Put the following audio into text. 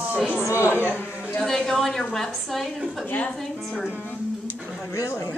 Do they go on your website and put new things, or? Really?